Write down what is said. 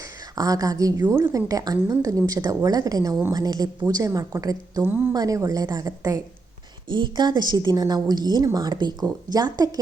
ಹಾಗಾಗಿ 7 ಗಂಟೆ 11 ನಿಮಿಷದ ಒಳಗಡೆ ನಾವು ಮನೆಯಲ್ಲಿ ಪೂಜೆ ಮಾಡಿಕೊಂಡ್ರೆ ತುಂಬಾ ಒಳ್ಳೆಯದಾಗತ್ತೆ. ಏಕಾದಶಿ ದಿನ ನಾವು ಏನು ಮಾಡಬೇಕು, ಯಾತಕ್ಕೆ?